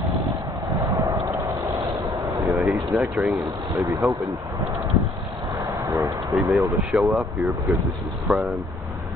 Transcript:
You know, he's nectaring and maybe hoping for a female to show up here because this is prime